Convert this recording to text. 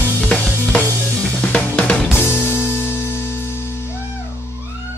(no speech)